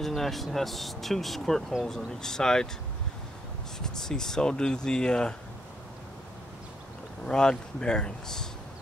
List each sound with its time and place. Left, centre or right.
0.0 s speech: centre
3.8 s speech: centre
7.2 s speech: centre